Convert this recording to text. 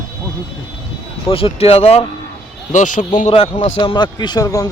65,000। দর্শক বন্ধুরা, এখন আছে আমরা কিশোরগঞ্জ।